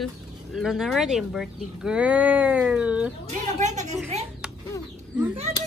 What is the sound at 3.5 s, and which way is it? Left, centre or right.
Speech, right.